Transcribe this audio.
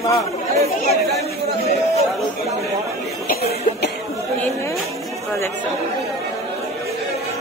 ये है प्रोजेक्शन।